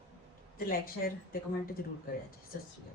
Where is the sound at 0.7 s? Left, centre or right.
Left.